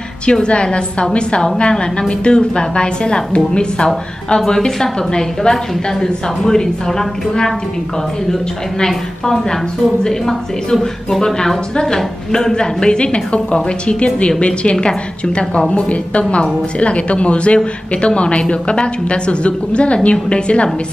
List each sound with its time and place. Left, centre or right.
0.3 s a woman's voice: left
8.7 s a woman's voice: centre